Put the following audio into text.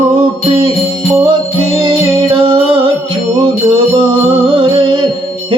રૂપી મોતીડા ચુગવા રે.